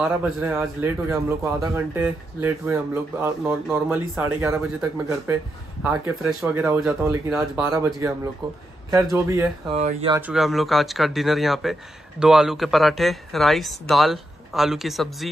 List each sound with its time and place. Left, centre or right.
0.0 s a man's voice: centre
9.1 s a man's voice: centre
9.8 s speech: right
10.1 s speech: centre